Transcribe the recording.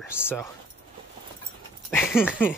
So.